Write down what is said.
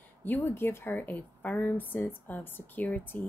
You will give her a firm sense of security.